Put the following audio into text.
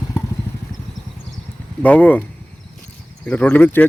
బాబు, ఇక్కడ రోడ్ల మీద.